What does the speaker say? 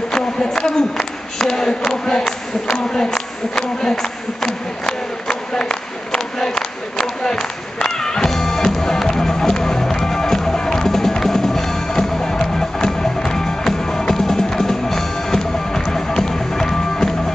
Le complexe, à vous. J'ai le complexe, le complexe, le complexe, le complexe, le complexe, le complexe, le complexe.